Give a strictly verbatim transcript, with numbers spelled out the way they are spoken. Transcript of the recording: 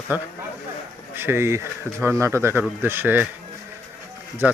সেই ঝর্ণাটা দেখার উদ্দেশ্যে।